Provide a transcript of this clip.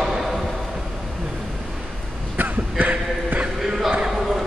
Okay? Because believe it or not, people go to